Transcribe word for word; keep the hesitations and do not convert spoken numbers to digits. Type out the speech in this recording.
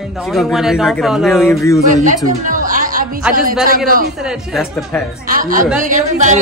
The only one that don't I get a million views on YouTube. I, I, I just better get a piece of that chick. That's the past. I, I better get a piece of